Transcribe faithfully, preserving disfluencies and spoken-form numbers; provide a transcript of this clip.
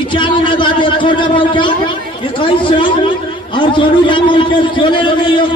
चार रन के बाद स्कोर का पहुंचा इक्कीस रन और सोनू झा पहुंचे सोलह रन।